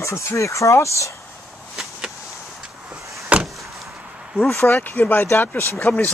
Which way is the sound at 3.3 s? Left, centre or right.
Right.